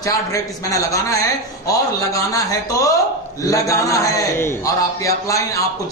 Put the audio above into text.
Chart direct इस महीना लगाना है, और लगाना है तो लगाना है। और आपके अपलाइन आपको।